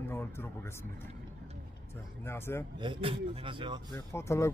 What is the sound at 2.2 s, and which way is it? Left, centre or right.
Speech, centre.